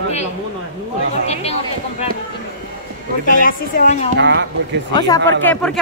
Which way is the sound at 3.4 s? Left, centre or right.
Left.